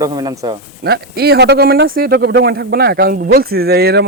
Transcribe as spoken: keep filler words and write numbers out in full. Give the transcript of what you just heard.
Document আনছো? না, এই ডকুমেন্ট আছে, ডকুমেন্ট থাকবো না, কারণ বলছি যে এরকম।